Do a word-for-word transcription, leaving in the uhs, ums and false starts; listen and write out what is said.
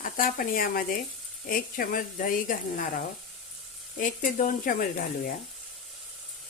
आता आपण यामध्ये एक चमच दही घालणार आहोत. एक ते दोन चमच घालूया.